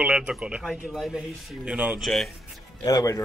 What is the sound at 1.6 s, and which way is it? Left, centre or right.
Speech, right.